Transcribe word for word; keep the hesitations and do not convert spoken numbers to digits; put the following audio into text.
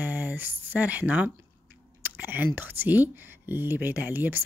سارحنا عند أختي اللي بعيدة عليا.